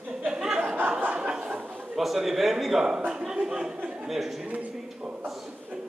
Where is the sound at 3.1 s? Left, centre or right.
Centre.